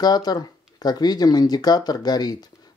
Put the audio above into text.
Как видим, индикатор горит.